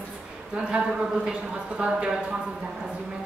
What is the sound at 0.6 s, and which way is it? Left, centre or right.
A woman's voice, centre.